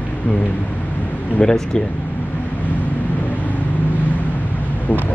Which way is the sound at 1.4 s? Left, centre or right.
Centre.